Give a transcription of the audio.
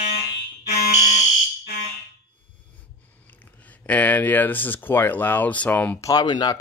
And yeah, this is quite loud, so I'm probably not